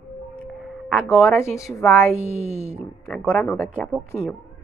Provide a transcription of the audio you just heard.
Agora a gente vai... Agora não, daqui a pouquinho.